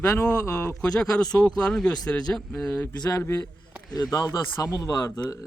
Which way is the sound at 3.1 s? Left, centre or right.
Left.